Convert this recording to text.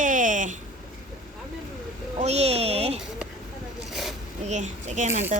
오예. 이게 조금만 더.